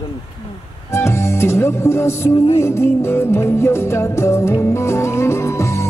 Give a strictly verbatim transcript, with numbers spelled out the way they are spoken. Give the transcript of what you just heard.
तिम्रो कुरा सुनिदिने म एउटा त हुँ।